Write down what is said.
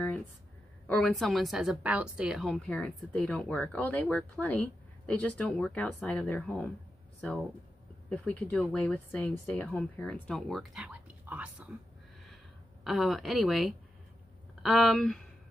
Or when someone says about stay-at-home parents that they don't work. Oh, they work plenty. They just don't work outside of their home. So if we could do away with saying stay-at-home parents don't work, that would be awesome. Anyway,